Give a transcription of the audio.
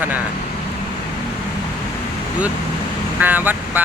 นา อยู่หน้าวัดป่า